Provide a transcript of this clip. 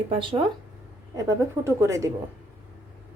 পাশও এভাবে ফুটো করে দিব।